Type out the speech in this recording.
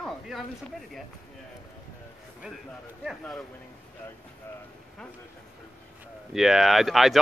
No, you haven't submitted yet. Yeah, no, this is not a winning position for. Yeah, I don't.